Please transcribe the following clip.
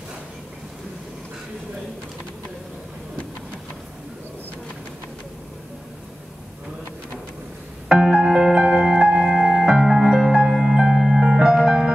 (no speech)